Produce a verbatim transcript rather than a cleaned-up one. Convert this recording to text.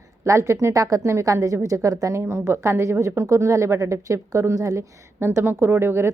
लाल चटणी टाकत नाही मी कांद्याचे भजे करताना. मग ब कांद्याचे भजे पण करून झाले, बटाट्याचे करून झाले. नंतर मग कुरवडे वगैरे.